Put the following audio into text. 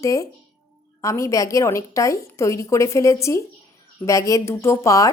আমি ব্যাগের অনেকটাই তৈরি করে ফেলেছি। ব্যাগের দুটো পার্ট।